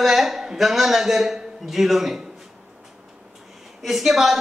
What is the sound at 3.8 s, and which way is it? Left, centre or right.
Speech, centre.